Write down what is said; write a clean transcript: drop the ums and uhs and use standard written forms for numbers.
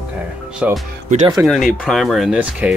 Okay, so we're definitely going to need primer in this case.